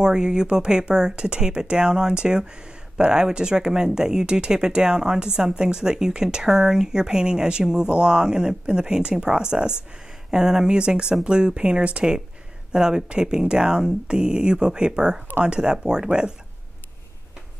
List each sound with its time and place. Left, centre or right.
0.0 s speech: centre